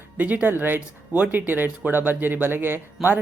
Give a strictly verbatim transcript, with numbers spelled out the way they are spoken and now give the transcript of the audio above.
Digital rights, O T T rights ಕೂಡ ಭರ್ಜರಿ ಬೆಲೆಗೆ ಮಾರಾಟ.